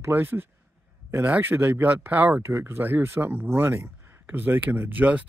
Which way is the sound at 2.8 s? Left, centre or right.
Right.